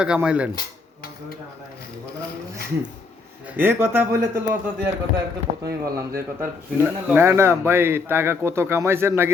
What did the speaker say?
কামাইলেন? এ কথা বলে তো লজ্জা দেওয়ার কথা, আমি তো প্রথমেই বললাম যে কথা শুনে না। না না ভাই, টাকা কত কামাইছেন নাকি?